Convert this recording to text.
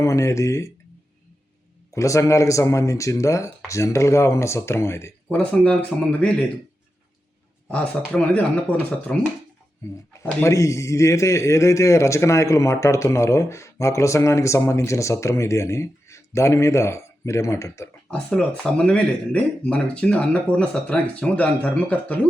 అనేది కుల సంఘాలకు సంబంధించిందా, జనరల్గా ఉన్న సత్రమా ఇది? కుల సంఘాలకు సంబంధమే లేదు. ఆ సత్రం అనేది అన్నపూర్ణ సత్రము. అది మరి ఇది ఏదైతే రజక నాయకులు మాట్లాడుతున్నారో మా కుల సంఘానికి సంబంధించిన సత్రం ఇది అని, దాని మీద మీరేం మాట్లాడతారు? అసలు సంబంధమే లేదండి. మనం ఇచ్చింది అన్నపూర్ణ సత్రానికి ఇచ్చాము. దాని ధర్మకర్తలు.